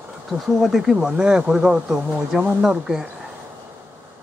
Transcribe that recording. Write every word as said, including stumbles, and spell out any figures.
塗装ができんもんね。これがあるともう邪魔になるけん。